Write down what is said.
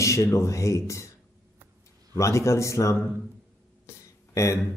Of hate, radical Islam and